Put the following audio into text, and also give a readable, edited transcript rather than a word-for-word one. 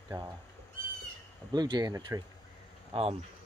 A blue jay in the tree.